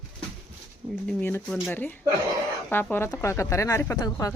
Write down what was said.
ಇಲ್ಲಿ ಮೀನಕ್ಕೆ ಬಂದಾರ್ರಿ. ಪಾಪ ಅವ್ರ ತಗೊಳಕತ್ತಾರೆ, ನಾರಿಪ ತೆಗೆದುಕೊಳಕ.